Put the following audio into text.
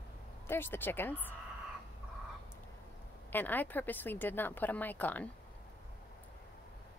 There's the chickens. And I purposely did not put a mic on.